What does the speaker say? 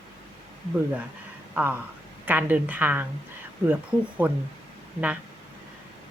เบื่อ การเดินทาง เบื่อผู้คน นะ